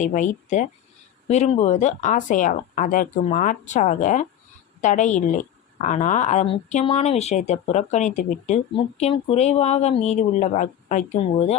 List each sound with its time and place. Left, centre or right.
0.0 s speech: left